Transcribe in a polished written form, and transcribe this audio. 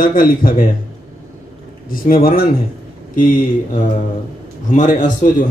का लिखा गया है, जिसमें वर्णन है कि हमारे अश्व जो।